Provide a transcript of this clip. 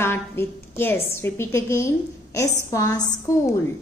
Start with S. Repeat again. S for school.